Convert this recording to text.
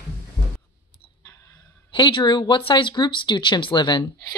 Hey Drew, what size groups do chimps live in?